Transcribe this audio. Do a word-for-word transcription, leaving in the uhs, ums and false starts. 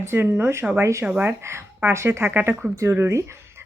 জন্য সবাই সবার পাশে থাকাটা খুব জরুরি।